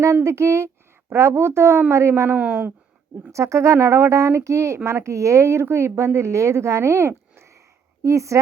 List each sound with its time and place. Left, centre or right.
0.2 s speech: right
2.3 s speech: right
3.3 s a woman's voice: right
8.0 s a woman's voice: right